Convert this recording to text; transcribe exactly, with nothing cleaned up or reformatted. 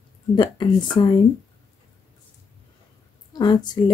The enzyme are